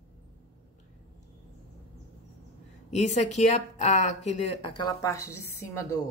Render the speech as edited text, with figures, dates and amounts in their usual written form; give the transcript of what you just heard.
Isso aqui é aquela parte de cima do...